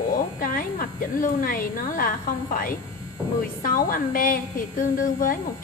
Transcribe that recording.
Của cái mạch chỉnh lưu này nó là 0,16 ampe thì tương đương với.